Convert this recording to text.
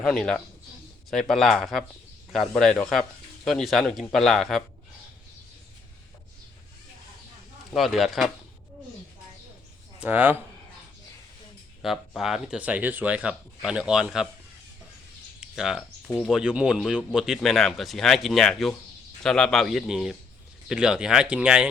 เท่านี้ละ ใส่ปลาร้าครับ ขาดบ่ได้ดอกครับคนอีสานต้องกินปลาร้าครับ รอเดือดครับ เอา ครับปลามิจะใส่ให้สวยครับปลาเนื้ออ่อนครับ ก็ผู้บ่อยู่มูลบ่ติดแม่น้ำก็สิหากินยากอยู่สำหรับบ่าวอีทนี่เป็นเรื่องที่หากินง่าย